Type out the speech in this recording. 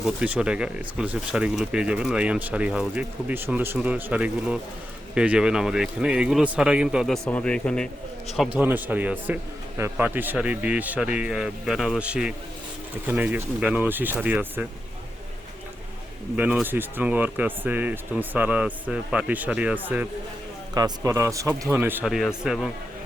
3200 টাকা এক্সক্লুসিভ শাড়িগুলো পেয়ে যাবেন রায়ান শাড়ি হাউজে। খুবই সুন্দর সুন্দর শাড়িগুলো পেয়ে যাবেন আমাদের এখানে। এগুলো ছাড়া কিন্তু আদার্স আমাদের এখানে সব ধরনের শাড়ি আছে। পাটির শাড়ি, বিয়ের শাড়ি, বেনারসি, এখানে যে বেনারসি শাড়ি আছে, বেনারসি স্টোন ওয়ার্ক আছে, স্টোন সারা আছে, পাটির শাড়ি আছে, কাজ করা সব ধরনের শাড়ি আছে। এবং